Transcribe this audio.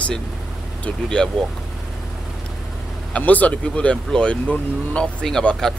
To do their work. And most of the people they employ know nothing about cat.